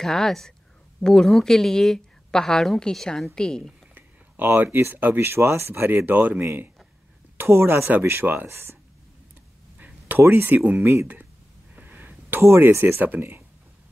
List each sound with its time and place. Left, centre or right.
0.0 s a woman's voice: centre
4.6 s speech: right
7.3 s speech: right
9.8 s a sound: right
10.1 s speech: right
10.8 s speech: right
11.7 s a sound: right
12.4 s speech: right